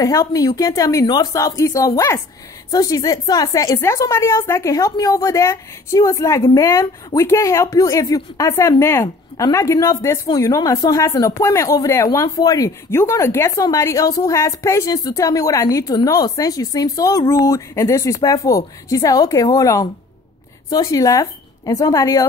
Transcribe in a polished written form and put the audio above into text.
Help me. You can't tell me north, south, east, or west. So she said, so I said, is there somebody else that can help me over there? She was like, ma'am, we can't help you if you, I said, ma'am, I'm not getting off this phone. You know, my son has an appointment over there at 1:40. You're going to get somebody else who has patience to tell me what I need to know since you seem so rude and disrespectful. She said, okay, hold on. So she left and somebody else